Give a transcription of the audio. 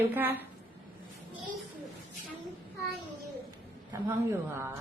อยู่คะ นี่ ทำห้องอยู่ ทำห้องอยู่เหรอ?